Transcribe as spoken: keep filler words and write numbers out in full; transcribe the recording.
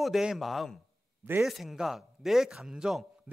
내 마음, 내 생각, 내 감정,